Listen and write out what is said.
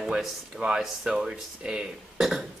iOS device, so it's a